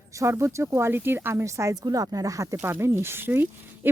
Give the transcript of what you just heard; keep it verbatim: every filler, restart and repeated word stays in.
সর্বোচ্চ কোয়ালিটির আমের সাইজগুলো আপনারা হাতে পাবেন নিশ্চয়ই।